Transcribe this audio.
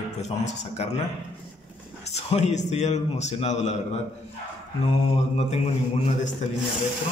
Pues vamos a sacarla. Estoy algo emocionado, la verdad. No tengo ninguna de esta línea retro.